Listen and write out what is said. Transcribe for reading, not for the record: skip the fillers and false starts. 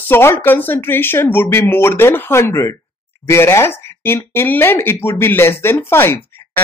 Salt concentration would be more than 100, whereas in inland it would be less than 5.